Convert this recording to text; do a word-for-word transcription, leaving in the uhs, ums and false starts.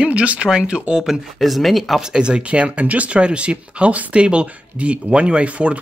I'm just trying to open as many apps as I can and just try to see how stable the One U I four.